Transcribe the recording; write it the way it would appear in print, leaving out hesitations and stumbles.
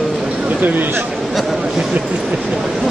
Это вещь.